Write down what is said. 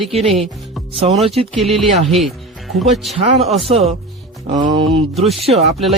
पालिकेने संरक्षित केलेली आहे. खूपच छान असं दृश्य आपल्याला.